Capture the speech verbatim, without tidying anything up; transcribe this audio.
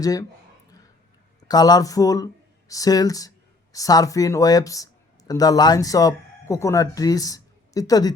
যে colourful sails, surfing waves, the lines of coconut trees ইত্যাদি।